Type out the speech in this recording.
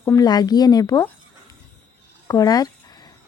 লাগিয়ে নেব কড়ার।